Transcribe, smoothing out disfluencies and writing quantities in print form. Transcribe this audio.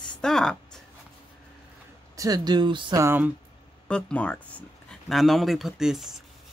Stopped to do some bookmarks. Now, I normally put this